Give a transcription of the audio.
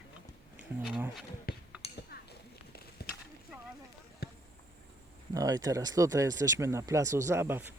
No. No i teraz tutaj jesteśmy na placu zabaw.